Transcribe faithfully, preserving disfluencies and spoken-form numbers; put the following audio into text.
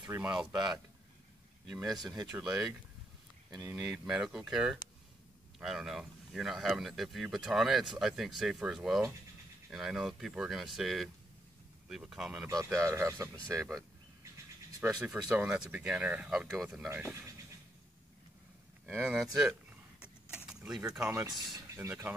Three miles back. You miss and hit your leg and you need medical care. I don't know. You're not having it. If you baton it, it's, I think, safer as well. And I know people are gonna say, leave a comment about that or have something to say, but especially for someone that's a beginner, I would go with a knife. And that's it. Leave your comments in the comments.